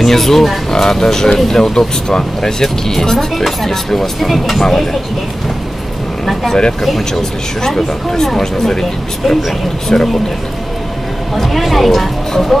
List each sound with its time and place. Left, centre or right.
0.0 s speech: centre
6.2 s vehicle: centre
7.2 s speech: centre
9.8 s speech: centre
11.3 s speech: centre